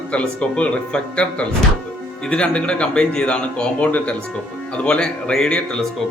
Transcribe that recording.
Telescope, reflector telescope, ഇത് രണ്ടും കൂടെ കമ്പൈൻ ചെയ്താണ് കോമ്പൗണ്ട് ടെലസ്കോപ്പ്. അതുപോലെ റേഡിയോ ടെലസ്കോപ്പ്.